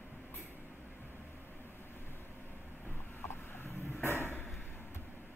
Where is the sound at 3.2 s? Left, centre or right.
Left.